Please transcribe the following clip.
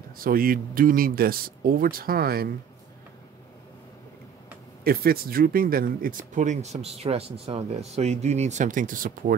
So you do need this. Over time, if it's drooping, then it's putting some stress in some of this. So you do need something to support.